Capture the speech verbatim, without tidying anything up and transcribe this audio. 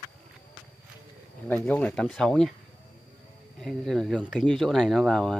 Vành gốc này tám mươi sáu nhé. Đây là đường kính như chỗ này nó vào.